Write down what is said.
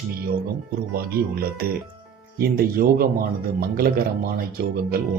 யோகம் உருவாகியுள்ளது. இந்த யோகமானது மங்களகரமான யோகங்கள்.